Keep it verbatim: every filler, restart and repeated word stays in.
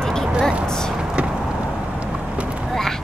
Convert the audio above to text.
To eat lunch.